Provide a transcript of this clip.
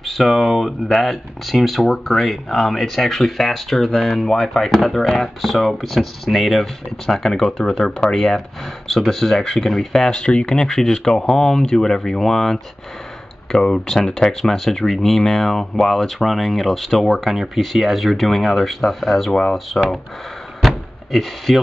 So that seems to work great. It's actually faster than WiFi Tether app, so since it's native, it's not going to go through a third-party app. So this is actually going to be faster. You can actually just go home, do whatever you want, go send a text message, read an email while it's running. It'll still work on your PC as you're doing other stuff as well. So it feels